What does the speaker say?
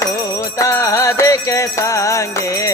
भूतादिक संगे।